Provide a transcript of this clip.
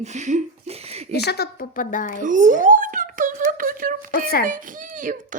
І що тут попадається? О, тут багато Оце. сюрпризиків.